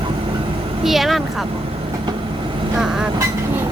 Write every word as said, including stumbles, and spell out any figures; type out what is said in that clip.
พี่ไอ้นั่นขับเหรอ อ่าอ่าพี่